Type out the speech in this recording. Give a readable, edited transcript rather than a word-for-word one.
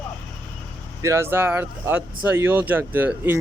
Biraz daha atsa iyi olacaktı.